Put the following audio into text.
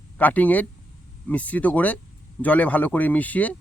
Cutting add মিশ্রিত করে জলে ভালো করে মিশিয়ে।